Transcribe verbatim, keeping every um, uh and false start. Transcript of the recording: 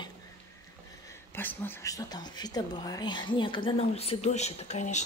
Посмотрим, что там в фитобаре. Не, когда на улице дождь, это, конечно.